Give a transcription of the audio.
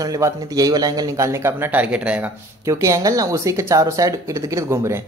वाली बात नहीं, तो यही वाला एंगल निकालने का अपना टारगेट रहेगा, क्योंकि एंगल ना उसी के चारों साइड इर्द गिर्द घूम रहे हैं।